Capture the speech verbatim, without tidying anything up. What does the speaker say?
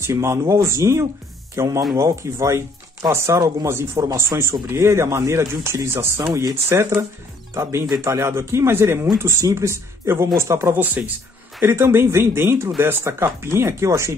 Esse manualzinho, que é um manual que vai passar algumas informações sobre ele, a maneira de utilização e etcétera. Tá bem detalhado aqui, mas ele é muito simples, eu vou mostrar para vocês. Ele também vem dentro desta capinha que eu achei